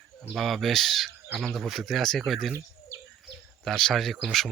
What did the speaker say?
বাবা বেশ আনন্দ ফুর্তিতে আছে কয়দিন, তার শারীরিক কোনো।